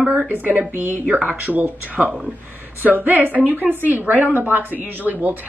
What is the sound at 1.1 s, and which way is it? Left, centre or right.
A woman's voice, right.